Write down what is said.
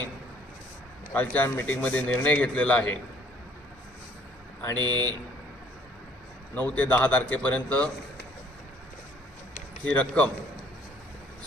कालच्या मीटिंगमध्ये निर्णय घेतलेला आहे आणि 9 ते 10 तारखेपर्यंत ही रक्कम.